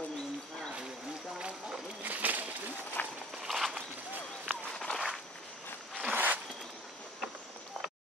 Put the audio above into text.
ខ្ញុំថាវាចង់ឡើងបាត់វិញ។